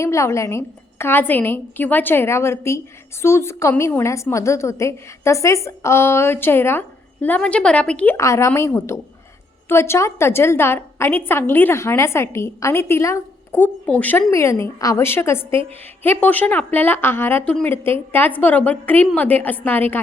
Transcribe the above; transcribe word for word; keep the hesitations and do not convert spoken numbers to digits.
लावल्याने खाज येणे किंवा चेहऱ्यावरती सूज कमी होण्यास मदत होते. तसेच चेहऱ्याला म्हणजे बऱ्यापैकी आरामही होतो. त्वचा तजेलदार आणि चांगली राहण्यासाठी आणि तिला खूप पोषण मिळणे आवश्यक असते. हे पोषण आपल्याला आहारातून मिळते. त्याचबरोबर क्रीममध्ये असणारे काही.